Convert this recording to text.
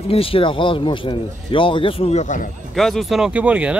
Minish kerak xolos mashinani. Yog'iga, suviga qarab. Gaz установка bo'lgan.